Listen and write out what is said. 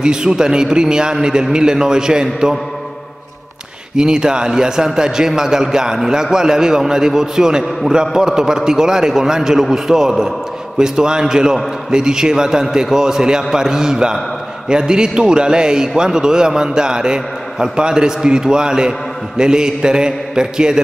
Vissuta nei primi anni del 1900 in Italia, Santa Gemma Galgani, la quale aveva una devozione, un rapporto particolare con l'angelo custode. Questo angelo le diceva tante cose, le appariva, e addirittura lei, quando doveva mandare al padre spirituale le lettere per chiedere